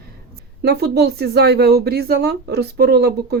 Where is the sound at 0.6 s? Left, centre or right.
Right.